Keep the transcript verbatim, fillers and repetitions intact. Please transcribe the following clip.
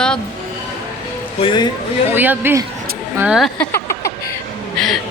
Uy, uy, uy, uy. Uyab eh. Ah.